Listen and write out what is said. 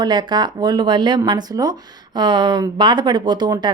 లేక వాళ్ళు వాళ్ళే మనసులో బాధపడిపోతూ ఉంటారు.